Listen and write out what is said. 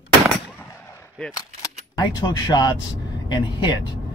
Hit. I took shots and hit.